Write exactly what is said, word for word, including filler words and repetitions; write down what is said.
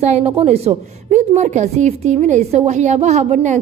Ay noqonayso mid markaasi iftiiminaysa waxyaabaha banaanka.